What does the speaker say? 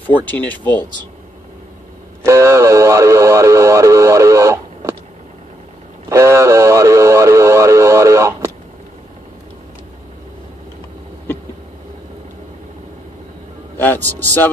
14-ish volts. Hello, audio, audio, audio, audio. Hello, audio, audio, audio, audio. That's 7.